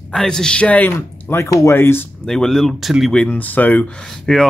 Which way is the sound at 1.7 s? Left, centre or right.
Left.